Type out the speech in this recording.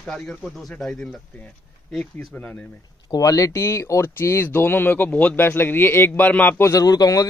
कारीगर को 2 से 2.5 दिन लगते हैं एक पीस बनाने में। क्वालिटी और चीज़ दोनों मेरे को बहुत बेस्ट लग रही है। एक बार मैं आपको ज़रूर कहूँगा।